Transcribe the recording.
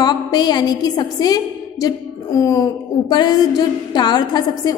Top पे यानी कि सबसे जो ऊपर जो टावर था सबसे।